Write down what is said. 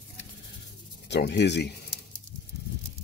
It's on hizzy.